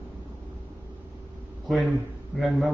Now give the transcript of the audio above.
When Grandma.